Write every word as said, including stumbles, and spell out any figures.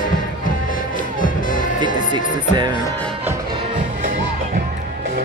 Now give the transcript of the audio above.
fifty sixty-seven.